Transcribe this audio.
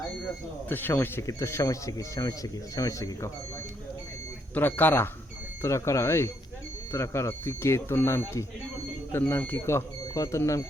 তোর সমস্যা কি? তোর সমস্যা কি? সমস্যা কি? সমস্যা কি ক? তোরা কারা? তোরা কারা? এই তোরা কারা? তুই কে? তোর নাম কি? তোর নাম কি? ক ক, তোর নাম।